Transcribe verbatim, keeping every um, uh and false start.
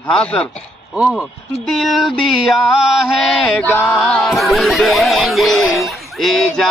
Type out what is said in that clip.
हाँ सर। ओहो। दिल दिया है गान भी देंगे ए।